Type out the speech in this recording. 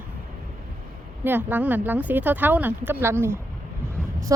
เนี่ยหลังนั่นหลังสีเทาๆนั่นกับหลังนี่